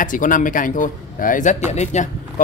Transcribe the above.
Chỉ có 50 cành thôi. Đấy, rất tiện ích nhá.